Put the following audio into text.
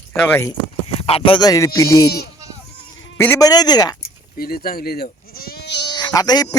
हे बघा, ही आता झालेली पिली आहे ती. पिली बरी आहे ती का? पिली चांगली जाऊ. आता ही.